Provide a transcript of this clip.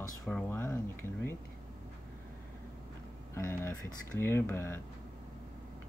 Pause for a while and you can read. I don't know if it's clear, but.